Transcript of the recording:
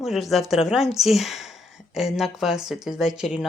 Може, завтра вранці наквасити, ввечері.